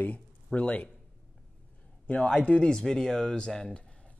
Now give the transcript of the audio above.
Relate. You know, I do these videos and